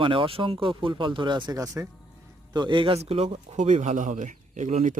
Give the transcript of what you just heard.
মানে অসংখ্য ফুল ফল ধরে আছে গাছে। তো এই গাছগুলো খুবই ভালো হবে, এগুলো নিতে।